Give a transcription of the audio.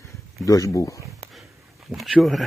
Дощ був учора.